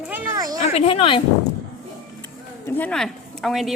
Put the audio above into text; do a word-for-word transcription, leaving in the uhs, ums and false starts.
ให้หน่อย เอาปิดให้หน่อย ปิดให้หน่อย เอาไงดี